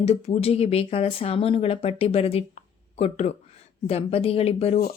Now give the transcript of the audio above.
ಎಂದು ಪೂಜೆಗೆ ಬೇಕಾದ ಸಾಮಾನುಗಳ ಪಟ್ಟಿ ಬರೆದುಕೊಟ್ರು. ದಂಪತಿಗಳಿಬ್ಬರೂ.